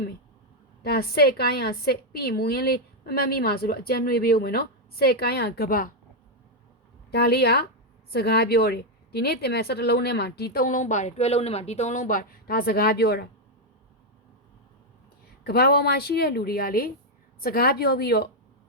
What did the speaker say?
မယ်ဒါဆက်ကိုင်းရဆက်ပြီးရင်မူရင်းလေးမမှတ်မိမှာဆိုတော့အကြမ်းနှွေးပေးဦးမယ်နော်ဆက်ကိုင်းရကဘာဒါလေးကစကားပြောတယ်ဒီနေ့တင်မဲ့17လုံးထဲမှာဒီ3လုံးပါတယ်တွဲလုံးထဲမှာဒီ3လုံးပါတယ်ဒါစကားပြောတာကဘာပေါ်မှာရှိတဲ့လူတွေကလေစကားပြောပြီးတော့။